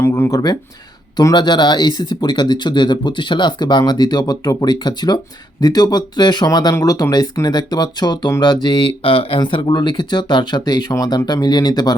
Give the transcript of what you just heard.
গ্রহণ করবে। তোমরা যারা এইচএসসি পরীক্ষা দিচ্ছ 2025 সালে, আজকে বাংলা দ্বিতীয় পত্র পরীক্ষা ছিল। দ্বিতীয় পত্রের সমাধানগুলো তোমরা স্ক্রিনে দেখতে পাচ্ছ। তোমরা যেই অ্যান্সারগুলো লিখেছো তার সাথে এই সমাধানটা মিলিয়ে নিতে পারো।